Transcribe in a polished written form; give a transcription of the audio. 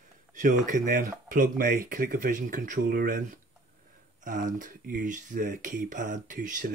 So I can then plug my ColecoVision controller in and use the keypad to select.